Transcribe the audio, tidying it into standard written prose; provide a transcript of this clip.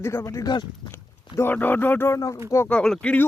બધી કર, બધી કર. દોડ દોડ દોડ દોડ, કોક ઓલો કીડિયું.